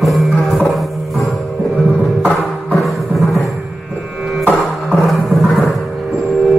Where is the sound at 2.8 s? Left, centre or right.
Centre.